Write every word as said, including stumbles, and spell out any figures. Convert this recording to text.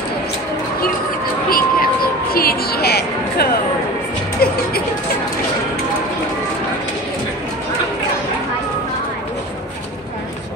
You with the pink Hello Kitty hat coat.